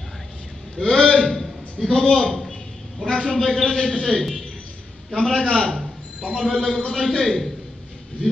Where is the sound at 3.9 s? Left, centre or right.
Left.